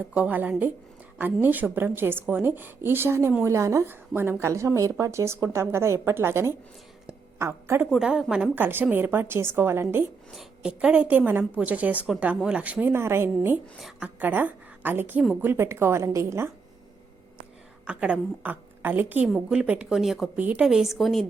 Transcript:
కడుక్కోవాలండి. అన్నీ శుభ్రం చేసుకొని ఈశాన్య మూలాన మనం కలశం ఏర్పాటు చేసుకుంటాం కదా ఎప్పట్లాగానే, అక్కడ కూడా మనం కలశం ఏర్పాటు చేసుకోవాలండి. ఎక్కడైతే మనం పూజ చేసుకుంటామో లక్ష్మీనారాయణని అక్కడ అలికి ముగ్గులు పెట్టుకోవాలండి. ఇలా అక్కడ అలికి ముగ్గులు పెట్టుకొని ఒక పీట వేసుకొని.